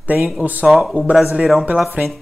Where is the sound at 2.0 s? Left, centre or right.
Right.